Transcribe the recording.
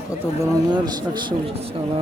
কত ধরনের শাকসবজি।